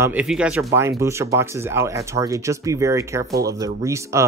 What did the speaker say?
If you guys are buying booster boxes out at Target, just be very careful of the